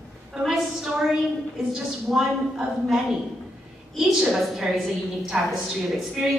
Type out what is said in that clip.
But my story is just one of many. Each of us carries a unique tapestry of experiences.